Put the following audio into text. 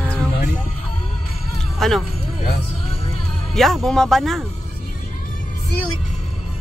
290? Ano? Yes. Yeah, bumaba na. Sili.